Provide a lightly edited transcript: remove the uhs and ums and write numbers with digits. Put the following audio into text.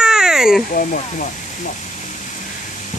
One more, come on, come on.